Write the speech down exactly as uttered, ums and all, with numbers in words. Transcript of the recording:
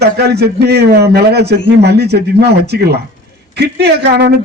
தக்காளி சட்னி, மிளகாய் சட்னி, மல்லி சட்னிலாம் வச்சுக்கலாம். கிட்னியை காணோம்னு.